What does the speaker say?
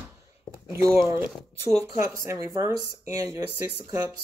Your Two of Cups in reverse and your Six of Cups.